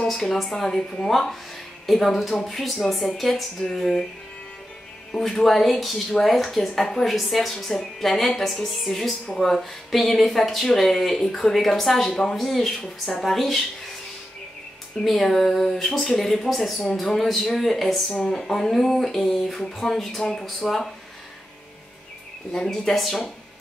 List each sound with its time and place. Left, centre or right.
0.1 s speech: centre
0.8 s speech: left
1.1 s speech: centre
5.2 s speech: centre
15.0 s speech: centre
22.5 s speech: centre